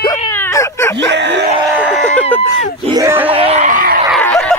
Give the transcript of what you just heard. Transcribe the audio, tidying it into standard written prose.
Yeah! Yeah!